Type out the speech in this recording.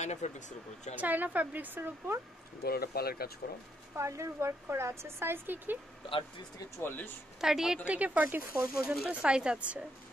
China ফেব্রিক্সের উপর, China ফেব্রিক্সের উপর। গলাটা পালের কাজ করা, পার্লের ওয়ার্ক করা আছে। সাইজ কি কি? 38 থেকে 44। 38 থেকে 44 পর্যন্ত সাইজ আছে।